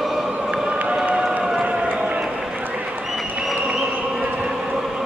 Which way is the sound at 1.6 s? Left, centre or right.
Right.